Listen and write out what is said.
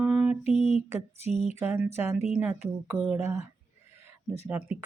माटी कच्ची कान चांदी ना तुकडा. दुसरा.